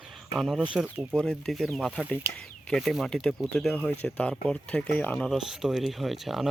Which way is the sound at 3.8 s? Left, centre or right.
Left.